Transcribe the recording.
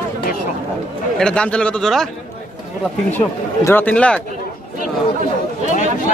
এটার দাম চলে কত জোড়া? 300। জোড়া 3 লাখ।